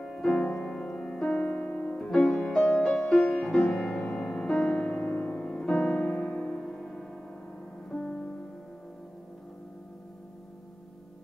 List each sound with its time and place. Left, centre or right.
0.0 s music: centre
4.9 s music: left
5.5 s music: centre